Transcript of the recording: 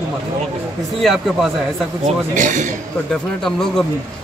इसलिए आपके पास है, ऐसा कुछ वो नहीं। तो डेफिनेट हम लोग।